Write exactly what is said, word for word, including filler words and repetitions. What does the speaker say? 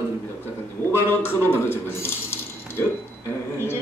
드립니다. 작가님 오만 원 큰돈 감사 정말 고맙습니다.